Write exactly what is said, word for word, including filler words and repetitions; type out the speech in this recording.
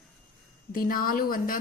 ದಿನಾಲು ಒಂದೊಂದು.